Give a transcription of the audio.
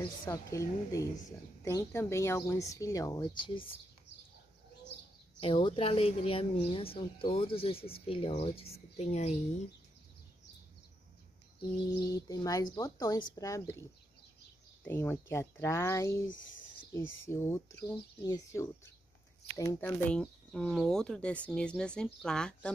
Olha só que lindeza. Tem também alguns filhotes. É outra alegria minha, são todos esses filhotes que tem aí. E tem mais botões para abrir. Tem um aqui atrás, esse outro e esse outro. Tem também um outro desse mesmo exemplar.